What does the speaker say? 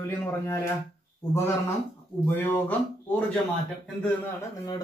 എന്ന് പറഞ്ഞാൽ ഉപകരണം, ഉപയോഗം, ഊർജമാറ്റം എന്ത് എന്നാണ് നിങ്ങളുടെ.